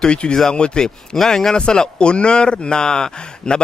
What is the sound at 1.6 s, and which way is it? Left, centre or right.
Speech, left.